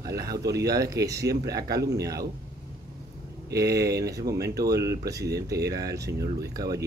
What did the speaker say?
A las autoridades que siempre ha calumniado. En ese momento el presidente era el señor Luis Caballero.